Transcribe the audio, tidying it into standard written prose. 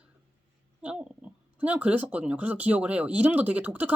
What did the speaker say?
그냥 그랬었거든요. 그래서 기억을 해요. 이름도 되게 독특한.